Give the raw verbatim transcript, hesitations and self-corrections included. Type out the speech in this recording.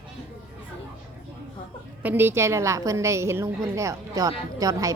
เพิ่นดีใจแล้วล่ะเพิ่นได้เห็นลุงพลแล้ว จอดจอดให้